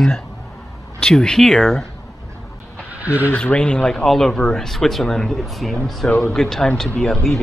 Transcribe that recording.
To here, it is raining like all over Switzerland, it seems, so a good time to be leaving.